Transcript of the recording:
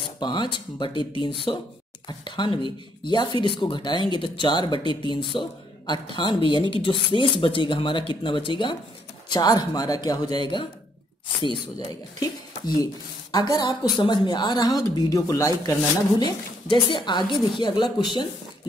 5/398, या फिर इसको घटाएंगे तो 4/398, यानी कि जो शेष बचेगा हमारा कितना बचेगा, 4 हमारा क्या हो जाएगा, शेष हो जाएगा। ठीक, ये अगर आपको समझ में आ रहा हो तो वीडियो को लाइक करना ना भूलें। जैसे आगे देखिए अगला क्वेश्चन।